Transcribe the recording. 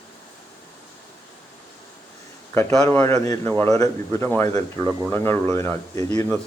കറ്റാർവാഴ നീരിന് വളരെ വിപുലമായ തരത്തിലുള്ള ഗുണങ്ങളുള്ളതിനാൽ എരിയുന്ന.